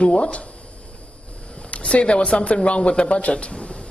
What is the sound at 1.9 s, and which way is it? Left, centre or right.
A man's voice, left.